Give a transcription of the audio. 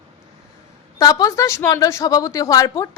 তাপস দাস মণ্ডল সভাপতি হওয়ার পর।